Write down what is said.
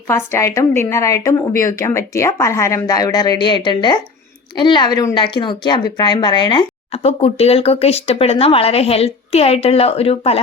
ബ്രേക്ക്ഫാസ്റ്റായിട്ടും ഡിന്നറായിട്ടും ഉപയോഗിക്കാൻ പറ്റിയ പലഹാരം ദാ ഇവിടെ റെഡി ആയിട്ടുണ്ട്. എല്ലാവരും ഉണ്ടാക്കി നോക്കി അഭിപ്രായം പറയണേ. അപ്പോൾ കുട്ടികൾക്കൊക്കെ ഇഷ്ടപ്പെടുന്ന വളരെ ഹെൽത്തി ആയിട്ടുള്ള ഒരു